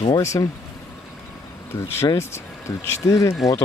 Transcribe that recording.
8, 36, 34. Вот.